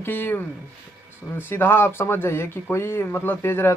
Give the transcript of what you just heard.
कि सीधा आप समझ जाइए कि कोई मतलब तेज रहता।